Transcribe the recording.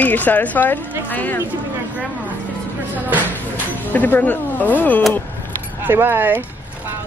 Are you satisfied? Next time we need to bring our grandma. 50% off. 50% off. Oh. Say bye.